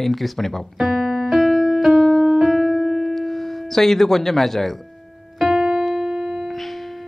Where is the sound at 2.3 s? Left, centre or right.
Centre.